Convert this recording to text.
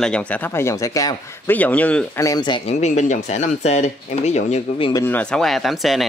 Là dòng xả thấp hay dòng xả cao. Ví dụ như anh em sạc những viên pin dòng xả 5C đi, em ví dụ như cái viên pin là 6A 8C này.